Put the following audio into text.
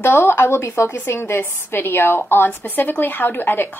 Though I will be focusing this video on specifically how to edit